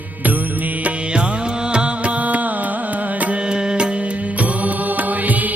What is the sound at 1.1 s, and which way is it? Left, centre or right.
Music, right.